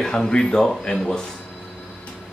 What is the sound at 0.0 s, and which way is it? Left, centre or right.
Speech, centre.